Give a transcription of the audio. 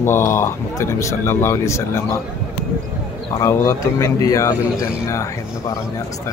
മുത്തുനബി സല്ലല്ലാഹു അലൈഹി വസല്ലമ റൗളത്തും മിൻ റിയാദിൽ ജന്ന എന്ന് പറഞ്ഞ സ്ഥലം.